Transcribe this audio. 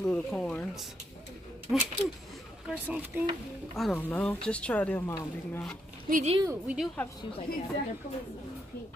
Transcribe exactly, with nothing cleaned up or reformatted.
Little corns. Or something. I don't know. Just try them on, Big Mouth. We do. We do have shoes like that. They're pink.